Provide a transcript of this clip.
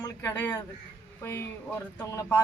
நம்மளுக்கு கிடையாது. போய் ஒருத்தவங்கள.